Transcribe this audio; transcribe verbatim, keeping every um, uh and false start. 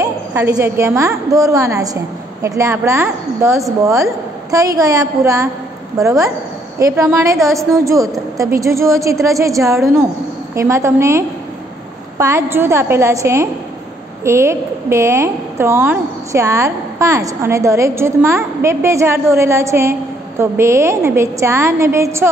ખાલી જગ્યામાં દોરવાના છે. એટલે આપણા દસ બોલ થઈ ગયા પૂરા, બરાબર? એ પ્રમાણે દસનું જૂથ. તો બીજું જુઓ, ચિત્ર છે ઝાડનું. એમાં તમને પાંચ જૂથ આપેલા છે, એક, બે, ત્રણ, ચાર, પાંચ, અને દરેક જૂથમાં બે બે ઝાડ દોરેલા છે. તો બે ને બે ચાર ને બે છ.